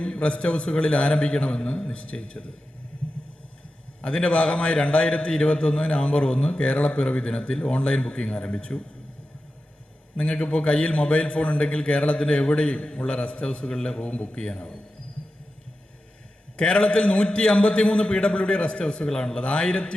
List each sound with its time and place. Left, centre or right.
0.0 s a man's voice: left
4.0 s a man's voice: left
10.2 s a man's voice: left
16.6 s a man's voice: left